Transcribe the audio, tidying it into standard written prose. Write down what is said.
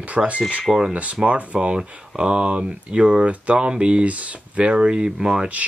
Impressive score on the smartphone. Your thumb is very much